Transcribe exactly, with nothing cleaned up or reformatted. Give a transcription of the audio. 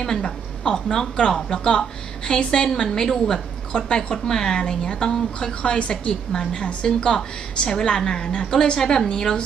มันแบบออกนอกกรอบ แล้วก็ให้เส้นมันไม่ดูแบบคดไปคดมาอะไรเงี้ย ต้องค่อยๆสะกิดมันค่ะ ซึ่งก็ใช้เวลานานค่ะ ก็เลยใช้แบบนี้แล้ว